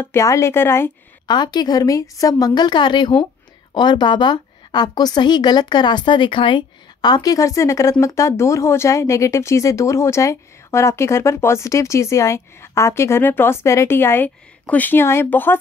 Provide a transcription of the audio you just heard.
प्यार लेकर आए, आपके घर में सब मंगल कार्य हों और बाबा आपको सही गलत का रास्ता दिखाएं, आपके घर से नकारात्मकता दूर हो जाए, नेगेटिव चीज़ें दूर हो जाए और आपके घर पर पॉजिटिव चीज़ें आए, आपके घर में प्रॉस्पेरिटी आए, खुशियाँ आए, बहुत।